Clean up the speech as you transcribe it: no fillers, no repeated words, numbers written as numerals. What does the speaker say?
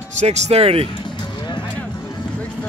6:30.